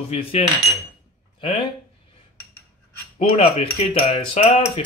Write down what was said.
Suficiente, ¿eh? Una pizquita de sal.